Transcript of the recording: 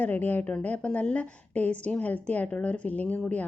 Ready ആയിട്ടുണ്ട്. അപ്പോൾ നല്ല ടേസ്റ്റിയും ഹെൽത്തി ആയിട്ടുള്ള ഒരു ഫില്ലിങ്ങും കൂടിയാണ്.